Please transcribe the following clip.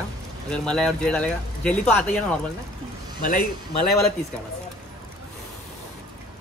अगर मलाई और जेली डालेगा, जेली तो आता ही है ना नॉर्मल ना, मलाई मलाई वाला 30 का बस।